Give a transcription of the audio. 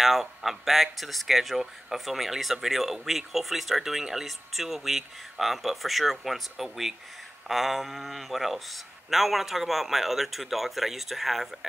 Now I'm back to the schedule of filming at least a video a week. Hopefully start doing at least 2 a week, but for sure once a week. What else? Now I want to talk about my other two dogs that I used to have.